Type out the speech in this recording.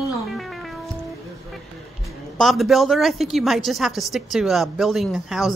Bob the Builder, I think you might just have to stick to building houses.